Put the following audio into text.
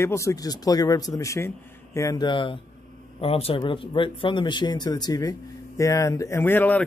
So you can just plug it right up to the machine, and or I'm sorry, right from the machine to the TV. And we had a lot of